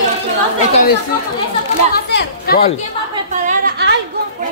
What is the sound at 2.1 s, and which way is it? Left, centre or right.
Speech, left.